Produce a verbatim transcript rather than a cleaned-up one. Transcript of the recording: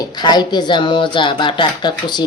খাইতে যা মজা বা টাটকা কচি।